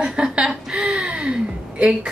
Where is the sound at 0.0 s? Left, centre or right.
Centre.